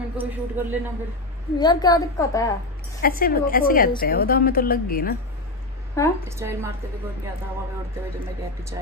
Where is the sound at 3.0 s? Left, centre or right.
Left.